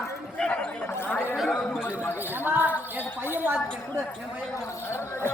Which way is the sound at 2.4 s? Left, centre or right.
Right.